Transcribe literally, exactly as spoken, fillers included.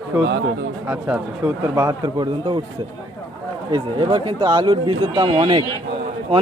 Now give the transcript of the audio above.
সত্তর। আচ্ছা আচ্ছা, সত্তর বাহাত্তর পর্যন্ত উঠছে। এই যে এবার কিন্তু আলুর বীজের দাম অনেক।